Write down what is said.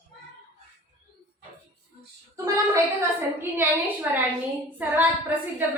तुम्हाला माहीतच असेल की ज्ञानेश्वरांनी सर्वात प्रसिद्ध.